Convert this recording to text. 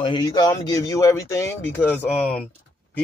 Here you go. I'm gonna give you everything because he